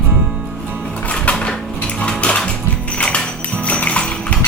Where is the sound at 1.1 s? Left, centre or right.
Left.